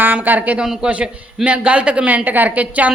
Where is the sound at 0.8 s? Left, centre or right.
Right.